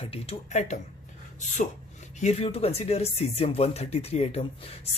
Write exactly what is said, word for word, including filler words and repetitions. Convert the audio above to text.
thirty-two atom. So here we have to consider a cesium one thirty-three atom.